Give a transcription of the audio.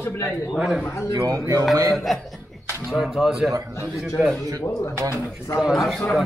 يوم يومين. Çay taze. Süper.